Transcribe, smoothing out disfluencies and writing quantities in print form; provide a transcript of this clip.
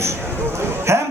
Hem